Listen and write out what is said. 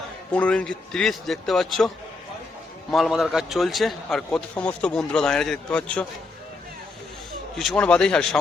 15 ইঞ্চি 30 দেখতে পাচ্ছ, মাল মাদার কাজ চলছে। আর কত সমস্ত বন্ধুরা দাঁড়িয়ে আছে দেখতে পাচ্ছ। কিছুক্ষণ বাদেই আর।